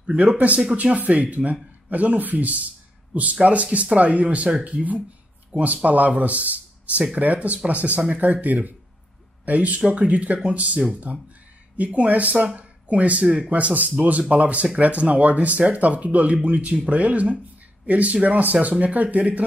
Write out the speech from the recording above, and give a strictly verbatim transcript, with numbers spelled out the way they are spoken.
Primeiro eu pensei que eu tinha feito, né? Mas eu não fiz. Os caras que extraíram esse arquivo com as palavras secretas para acessar minha carteira. É isso que eu acredito que aconteceu, tá? E com essa, com esse, com essas doze palavras secretas na ordem certa, estava tudo ali bonitinho para eles, né? Eles tiveram acesso à minha carteira e